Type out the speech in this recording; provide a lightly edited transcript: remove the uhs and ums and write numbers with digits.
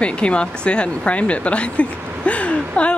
Paint came off because they hadn't primed it, but I think I